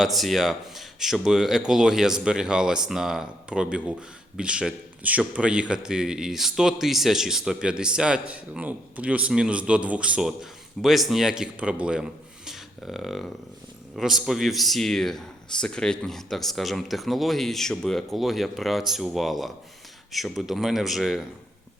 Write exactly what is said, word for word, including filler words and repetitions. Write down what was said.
Щоб екологія зберігалась на пробігу більше, щоб проїхати і сто тисяч, і сто п'ятдесят, ну, плюс-мінус до двохсот, без ніяких проблем. Е, Розповів всі секретні, так скажемо, технології, щоб екологія працювала, щоб до мене вже.